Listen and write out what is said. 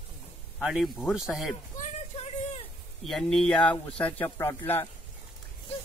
आणि भोर साहेब यांनी या ऊसाच्या प्लॉटला.